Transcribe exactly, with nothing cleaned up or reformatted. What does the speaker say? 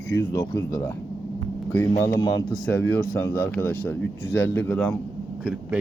iki yüz dokuz lira. Kıymalı mantı seviyorsanız arkadaşlar, üç yüz elli gram kırk beş.